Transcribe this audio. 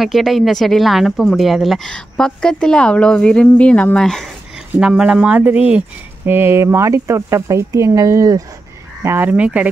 கேட்டால் இந்த செடியெலாம் அனுப்ப முடியாதுல்ல. பக்கத்தில் அவ்வளோ விரும்பி நம்மளை மாதிரி மாடித்தோட்ட பைத்தியங்கள் யாருமே.